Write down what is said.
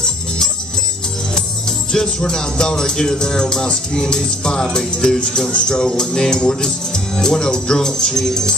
Just when I thought I'd get it there with my skin, these five big dudes come strolling in with this one old drunk chick.